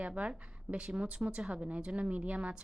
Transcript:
আবার বেশি মুচমুচে হবে না, এই জন্য মিডিয়াম আঁচ।